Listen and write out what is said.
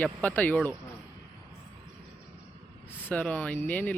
77. Sir, ಇನ್ನೇನಿಲ್ಲ.